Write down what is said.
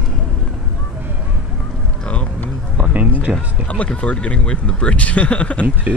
Oh, Fucking majestic. I'm looking forward to getting away from the bridge. Me too.